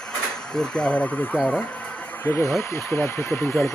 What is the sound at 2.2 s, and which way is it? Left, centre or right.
Speech, left.